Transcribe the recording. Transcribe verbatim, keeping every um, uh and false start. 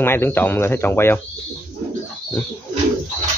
Máy tướng tròn, mọi người thấy tròn quay không?